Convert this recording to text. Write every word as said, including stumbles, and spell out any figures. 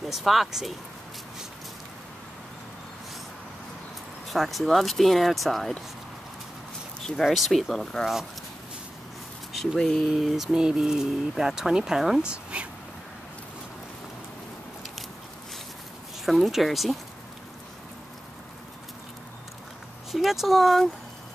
Miss Foxy. Foxy loves being outside. She's a very sweet little girl. She weighs maybe about twenty pounds. She's from New Jersey. She gets along.